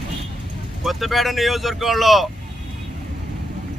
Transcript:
కొత్తపేట నియోజకవర్గంలో.